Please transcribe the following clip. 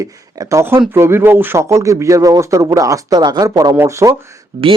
তখন প্রবীরবাবু সকলকে বিচার ব্যবস্থার উপরে আস্থা রাখার পরামর্শ দিয়ে।